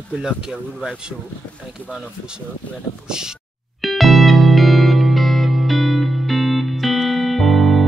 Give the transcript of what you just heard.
Keep it locked here, Rude Vibe Show, Yankie Van Official, we're in the bush.